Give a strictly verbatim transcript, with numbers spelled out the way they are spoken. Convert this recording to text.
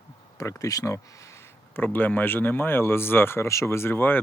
Практично проблем майже немає. Лоза хорошо визріває.